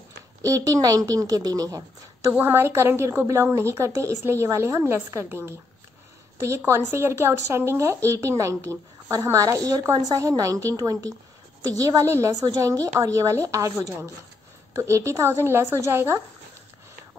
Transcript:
18-19 के देने हैं, तो वो हमारे करंट ईयर को बिलोंग नहीं करते, इसलिए ये वाले हम लेस कर देंगे। तो ये कौन से ईयर के आउटस्टैंडिंग है? 18-19, और हमारा ईयर कौन सा है? 19-20। तो ये वाले लेस हो जाएंगे और ये वाले ऐड हो जाएंगे। तो 80,000 लेस हो जाएगा।